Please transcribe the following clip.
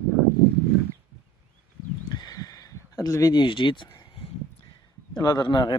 هاد الفيديو جديد يلا درنا غير.